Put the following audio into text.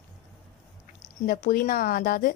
இந்த புதினா, அதாவது